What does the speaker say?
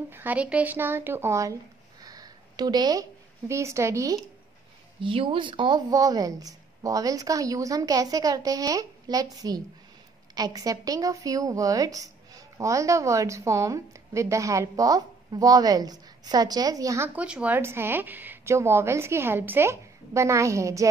Hare Krishna to all. Today we study use of vowels. Vowels का use हम कैसे करते हैं? Let's see. Excepting a few words, all the words form with the help of vowels, such as यहाँ कुछ words हैं जो vowels की हेल्प से बनाए हैं।